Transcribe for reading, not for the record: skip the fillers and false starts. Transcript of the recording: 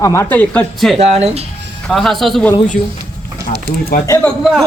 અમાર તો એક જ છે. તાણે. હા, શું બોલવું છું? હા, તું એક વાત. એ બકવા.